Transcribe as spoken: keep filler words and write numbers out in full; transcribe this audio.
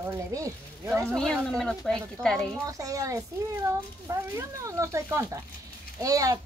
Yo le dije. Yo eso Son míos, no me los puede quitar ella. Ella decide, yo no, no estoy contra. Ella.